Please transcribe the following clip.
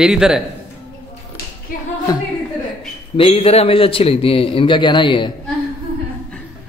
मेरी तरह। मेरी तरह हमेशा अच्छी लगती है, इनका कहना ये है।